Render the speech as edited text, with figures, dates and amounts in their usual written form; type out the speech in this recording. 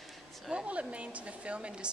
So, what will it mean to the film industry?